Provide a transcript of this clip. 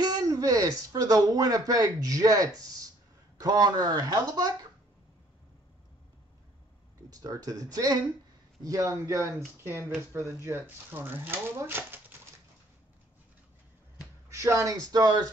Canvas for the Winnipeg Jets, Connor Hellebuyck. Good start to the tin. Young Guns canvas for the Jets, Connor Hellebuyck. Shining Stars.